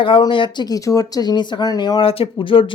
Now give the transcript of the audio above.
কারণে যাচ্ছি, কিছু হচ্ছে জিনিস এখানে নেওয়ার আছে পুজোর।